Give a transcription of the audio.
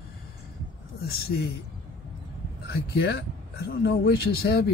Let's see. I don't know which is heavier.